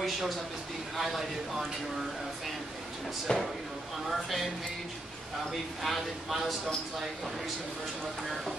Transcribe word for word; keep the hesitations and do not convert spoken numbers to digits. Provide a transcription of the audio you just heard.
Shows up as being highlighted on your uh, fan page. And so, you know, on our fan page, uh, we've added milestones like introducing the first North American